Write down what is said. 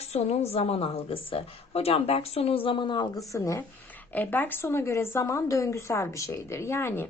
Bergson'un zaman algısı. Hocam, Bergson'un zaman algısı ne? Bergson'a göre zaman döngüsel bir şeydir. Yani